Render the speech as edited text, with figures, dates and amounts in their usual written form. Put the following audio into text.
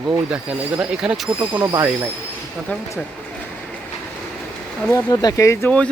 ওই দেখেন, এখানে ছোট কোনো বাড়ি নাই, কথা হচ্ছে। আমি আপনার দেখে এই যে ওই।